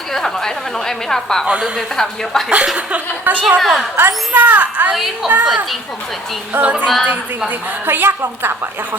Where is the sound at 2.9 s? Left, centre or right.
Right.